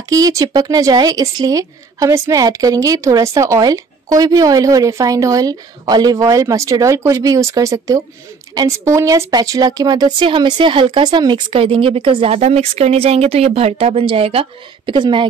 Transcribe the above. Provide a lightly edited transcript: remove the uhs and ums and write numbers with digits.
कि ये चिपक ना जाए इसलिए हम इसमें ऐड करेंगे थोड़ा सा ऑयल। कोई भी ऑयल हो, refined oil, olive oil, mustard oil, कुछ भी यूज़ कर सकते हो। एंड स्पून या स्पैचुला की मदद से हम इसे हल्का सा मिक्स कर देंगे, because ज़्यादा मिक्स करने जाएंगे तो ये भरता बन जाएगा, because मैं।